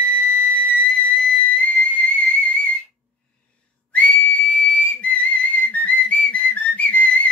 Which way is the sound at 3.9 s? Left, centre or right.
Left.